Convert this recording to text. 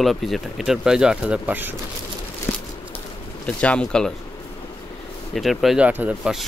গোলাপি যেটা, এটার প্রাইসও 8500। এটা জাম কালার, এটার প্রাইসও 8500।